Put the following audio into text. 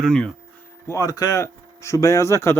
Görünüyor. Bu arkaya şu beyaza kadar.